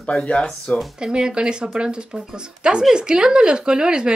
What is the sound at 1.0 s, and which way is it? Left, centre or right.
Speech, centre.